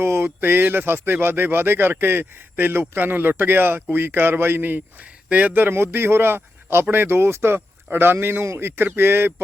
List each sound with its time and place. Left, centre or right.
0.0 s a man's voice: right